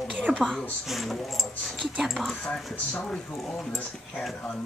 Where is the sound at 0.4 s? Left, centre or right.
Centre.